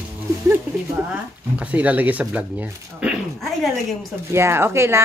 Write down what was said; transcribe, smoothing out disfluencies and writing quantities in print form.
Di ba? Kasi ilalagay sa vlog niya. Ah, ilalagay mo sa vlog. Yeah, okay lang.